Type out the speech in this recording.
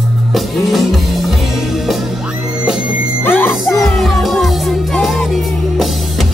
I said I wasn't petty.